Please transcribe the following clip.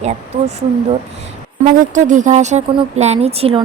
এত সুন্দর। আমাদের তো দীঘা আসার কোনো প্ল্যানই ছিল।